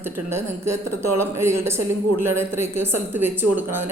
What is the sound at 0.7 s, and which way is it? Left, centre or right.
Speech, right.